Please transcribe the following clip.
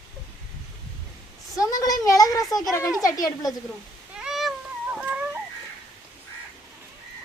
சொந்தங்களே, மிளகு ரசம் வைக்கிறக்காண்டி சட்டி அடுப்பில் வச்சுக்கிறோம்.